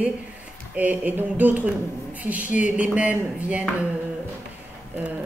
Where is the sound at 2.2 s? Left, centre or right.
Right.